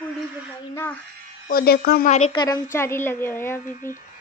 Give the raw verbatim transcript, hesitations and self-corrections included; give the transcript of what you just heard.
पूड़ी बनाई ना। वो देखो हमारे कर्मचारी लगे हुए हैं अभी भी।